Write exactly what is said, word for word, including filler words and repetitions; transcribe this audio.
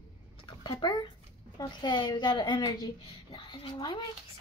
Pepper. Okay, we got an energy. And why am I?